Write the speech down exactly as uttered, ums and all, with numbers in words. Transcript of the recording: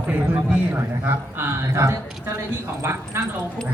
เคลียร์พื้นที่หน่อยนะครับ อ่าเจ้าหน้าเจ้าหน้าที่ของวัดนั่งลงคุก